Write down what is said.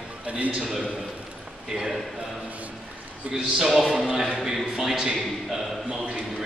An interloper here, because so often I have been fighting marketing.